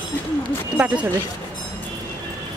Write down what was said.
बाटो छोड्दै।